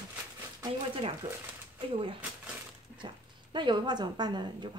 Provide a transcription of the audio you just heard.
那因为这两个，哎呦喂呀，这样，那有的话怎么办呢？你就把。